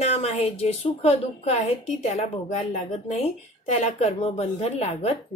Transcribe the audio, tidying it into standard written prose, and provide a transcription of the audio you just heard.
आहेत, जे सुख दुःख आहेत ती त्याला भोगायला लागत नाही, त्याला कर्मबंधन लागत.